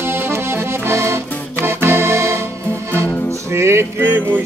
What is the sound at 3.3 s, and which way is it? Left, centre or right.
Music, right.